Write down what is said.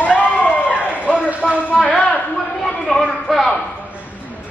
100 pounds my ass, you weigh more than 100 pounds.